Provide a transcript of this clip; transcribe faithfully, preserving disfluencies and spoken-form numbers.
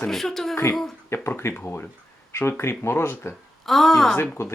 Про що то ви Кріп. говорите? Я про кріп говорю. Що ви кріп морозите і А, взимку.